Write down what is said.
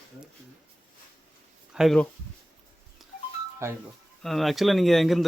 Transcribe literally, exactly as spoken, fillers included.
Hi bro. Hi bro. ஆக்சுவலாக நீங்கள் எங்கேருந்து?